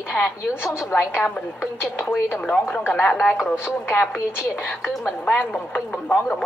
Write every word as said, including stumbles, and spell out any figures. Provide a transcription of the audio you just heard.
ថាយើងសូមសម្ដែងការមិនពេញចិត្តទ្វេតែម្ដង ក្នុងខណៈដែលក្រសួងការពារជាតិគឺមិនបានបំពេញបំណងរបស់